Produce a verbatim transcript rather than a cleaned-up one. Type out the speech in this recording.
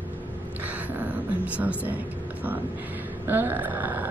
Um, I'm so sick. Fuck. Uh.